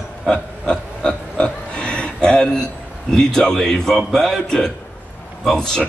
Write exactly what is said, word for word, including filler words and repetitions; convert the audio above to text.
En niet alleen van buiten, want ze